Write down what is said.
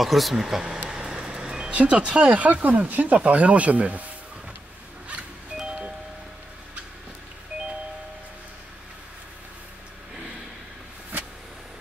아, 그렇습니까? 진짜 차에 할 거는 진짜 다 해놓으셨네요.